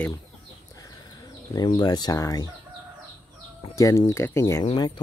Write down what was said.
Anh em về xài trên các cái nhãn mác.